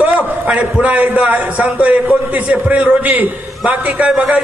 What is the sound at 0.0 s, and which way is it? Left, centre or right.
A man's voice, right.